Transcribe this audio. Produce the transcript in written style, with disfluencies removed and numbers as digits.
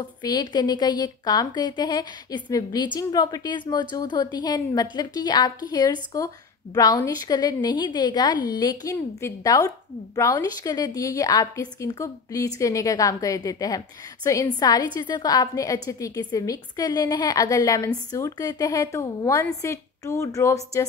Fade करने का ये काम करते हैं। इसमें ब्लीचिंग प्रॉपर्टीज़ मौजूद होती हैं, मतलब कि ये आपकी हेयर्स को ब्राउनिश कलर नहीं देगा, लेकिन without brownish colour दिए ये आपकी स्किन को ब्लीच करने का काम कर देता है। सो इन सारी चीज़ों को आपने अच्छे तरीके से मिक्स कर लेना है। अगर लेमन सूट करते हैं तो 1 से 2 ड्रॉप्स जस्ट।